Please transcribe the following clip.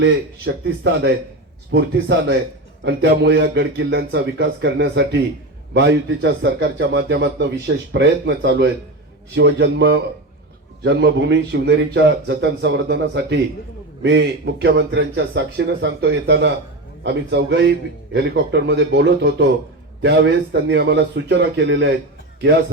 शक्तिस्थान आहेत, स्फूर्तिस्थान आहे आणि त्यामुळे या गडकिल्ल्यांचा विकास करण्यासाठी महायुतीच्या सरकारच्या माध्यमातून विशेष प्रयत्न चालू आहेत. जन्मभूमी शिवनेरीच्या जतन संवर्धनासाठी मी मुख्यमंत्र्यांच्या साक्षीनं सांगतो, येताना आम्ही चौघही हेलिकॉप्टरमध्ये बोलत होतो, त्यावेळेस त्यांनी आम्हाला सूचना केलेल्या आहेत की या.